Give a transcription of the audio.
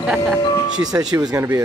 She said she was going to be a